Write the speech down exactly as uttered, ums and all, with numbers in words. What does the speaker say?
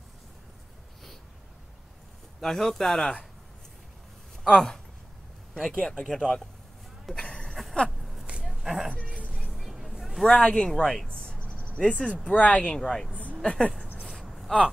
I hope that, uh, oh, I can't, I can't talk. Bragging rights. This is bragging rights. Oh.